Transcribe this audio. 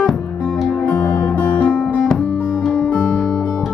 (no speech)